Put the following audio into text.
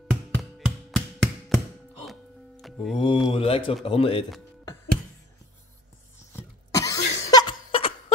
Oeh, dat lijkt op honden eten.